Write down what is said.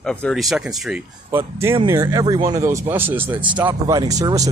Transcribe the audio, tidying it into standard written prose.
of 32nd Street. But damn near every one of those buses that stopped providing service at